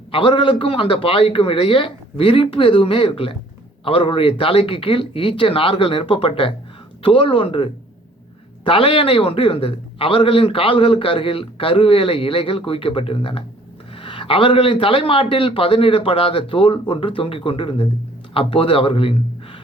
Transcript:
அவர்களுக்கும் அந்த பாய்க்கும் இடையே விரிப்பு எதுவுமே இருக்கல. அவர்களுடைய தலைக்கு கீழ் ஈச்ச நார்கள் நிரப்பப்பட்ட தோல் ஒன்று, தலையணை ஒன்று இருந்தது. அவர்களின் கால்களுக்கு அருகில் கருவேல இலைகள் குவிக்கப்பட்டிருந்தன. அவர்களின் தலைமாட்டில் பதனிடப்படாத தோல் ஒன்று தொங்கிக் கொண்டிருந்தது. அப்போது அவர்களின்